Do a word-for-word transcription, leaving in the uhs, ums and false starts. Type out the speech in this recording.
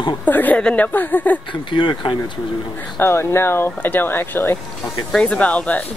Okay, then nope. Computer kind of Trojan horse. Oh, no, I don't actually. Okay. Rings a bell, but...